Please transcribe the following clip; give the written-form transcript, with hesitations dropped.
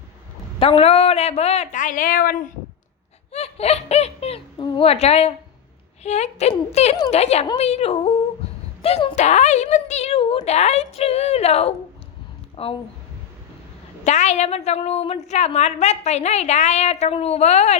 ต้องรู้แหละเบอร์ตายแล้วอัน หัวใจ แรกเป็นๆ ก็ยังไม่รู้ ถึงตายมันที่รู้ได้พรือเรา เอา ตายแล้วมันต้องรู้ มันสามารถแวบไปไหนได้อะ ต้องรู้เบอร์